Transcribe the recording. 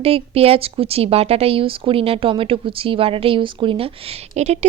পেঁয়াজ কুচি বাটাটা ইউজ করি না, টমেটো কুচি বাটাটা ইউজ করি না। এটা একটা।